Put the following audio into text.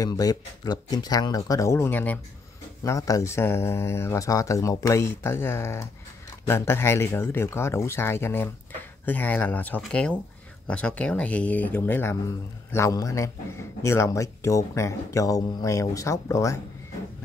Bịp, lụp chim săn đều có đủ luôn nha anh em. Nó từ lò xo từ 1 ly tới lên tới 2 ly rưỡi đều có đủ size cho anh em. Thứ hai là lò xo kéo. Lò xo kéo này thì dùng để làm lồng anh em, như lồng bẫy chuột nè, chồn, mèo, sóc đồ á.